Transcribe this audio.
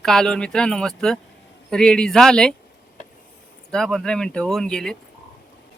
कालवण मित्रांनो मस्त रेडी झालंय. 10-15 मिनटं होऊन गेले.